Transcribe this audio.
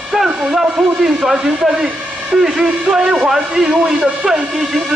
政府要促进转型正义，必须追还义务役的最低薪资。